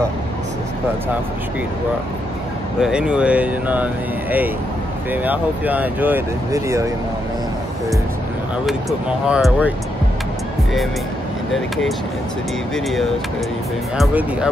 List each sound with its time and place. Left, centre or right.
2.8 s speech: centre
9.3 s speech: centre
13.9 s speech: centre